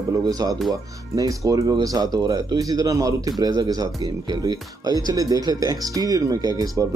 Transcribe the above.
के साथ हुआ, नई स्कॉर्पियो के साथ हो रहा है, तो इसी तरह मारुति ब्रेजा के साथ गेम खेल रही है। आइए चलिए देख लेते हैं एक्सटीरियर में क्या क्या इस बार।